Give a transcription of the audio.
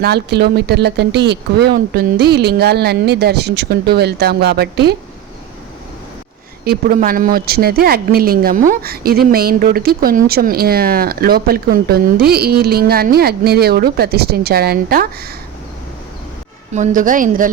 4 కిలోమీటర్ల కంటే ఎక్కువే ఉంటుంది. ఈ లింగాలన్నీ దర్శించుకుంటూ వెళ్తాం కాబట్టి. ఇప్పుడు మనం వచ్చినది అగ్నిలింగము. ఇది మెయిన్ రోడ్కి కొంచెం లోపలికి ఉంటుంది. ఈ లింగాన్ని అగ్నిదేవుడు ప్రతిష్ఠించాడంట. ముందుగా.